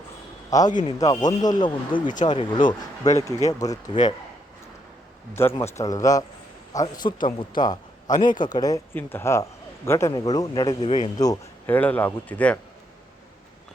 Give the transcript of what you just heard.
ಆಗಿನಿಂದ ಒಂದಲ್ಲ ಒಂದು ವಿಚಾರಗಳು ಬೆಳಕಿಗೆ ಬರುತ್ತಿವೆ. ಧರ್ಮಸ್ಥಳದ ಸುತ್ತಮುತ್ತ ಅನೇಕ ಕಡೆ ಇಂತಹ ಘಟನೆಗಳು ನಡೆದಿವೆ ಎಂದು ಹೇಳಲಾಗುತ್ತಿದೆ.